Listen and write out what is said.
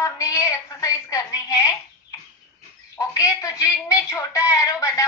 हमने ये एक्सरसाइज करनी है। ओके, तो जिनमें छोटा एरो बना।